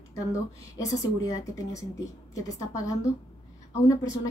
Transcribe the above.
Quitando esa seguridad que tenías en ti, que te está pagando a una persona.